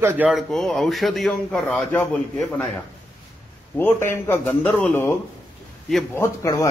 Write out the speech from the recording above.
का झाड़ को औषधियों का राजा बोल के बनाया। वो टाइम का गंधर्व लोग, ये बहुत कड़वा।